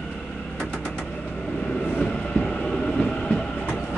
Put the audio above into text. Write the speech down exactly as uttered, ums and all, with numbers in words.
(no speech)